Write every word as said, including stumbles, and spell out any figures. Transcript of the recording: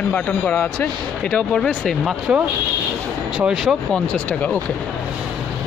Button করা আছে, এটাও পড়বে সেম মাত্র ছয়শো পঞ্চাশ টাকা। ওকে।